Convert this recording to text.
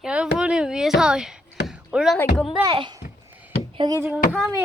여러분을 위해서 올라갈 건데 여기 지금 사람이.